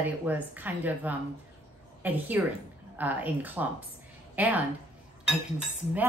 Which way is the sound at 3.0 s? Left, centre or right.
Centre.